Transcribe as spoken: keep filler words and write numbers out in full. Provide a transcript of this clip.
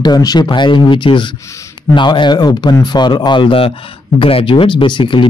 Internship hiring, which is now uh, open for all the graduates, basically.